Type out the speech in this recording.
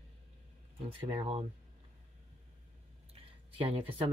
Let's come here, hold on. Yeah, because so